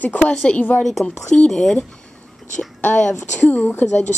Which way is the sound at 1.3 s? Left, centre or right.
Centre.